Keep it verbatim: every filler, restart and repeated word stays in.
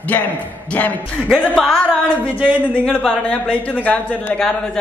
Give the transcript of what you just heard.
Damn it, damn it. Guys, അപ്പൊ ആരാണ് വിജയ് എന്ന് നിങ്ങൾ പറയണം. ഞാൻ പ്ലേറ്റ് ഒന്നും കാണിച്ചു തരില്ല, കാരണം എന്താ വെച്ചാൽ.